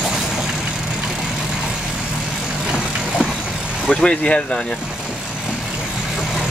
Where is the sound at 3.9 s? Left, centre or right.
Centre.